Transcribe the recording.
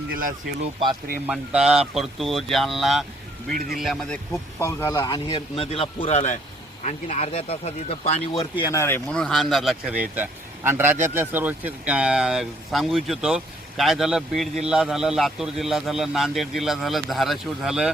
जिल्हा सेलू, पाथरी, मंठा, परतूर, जालना, बीड जिल्ह्यामध्ये खूप पाऊस झाला आणि हे नदीला पूर आला आहे. आणखीन अर्ध्या तासात इथं पाणी वरती येणार आहे, म्हणून हा अंदाज लक्षात यायचा. आणि राज्यातल्या सर्व सांगू इच्छितो काय झालं, बीड जिल्हा झालं, लातूर जिल्हा झालं, नांदेड जिल्हा झालं, धाराशिव झालं.